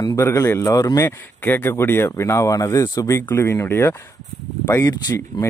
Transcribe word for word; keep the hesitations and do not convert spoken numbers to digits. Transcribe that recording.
நண்பர்கள் எல்லாருமே கேட்கக்கூடிய வினாவானது சுபிக்குழுவினுடைய பயிற்சி.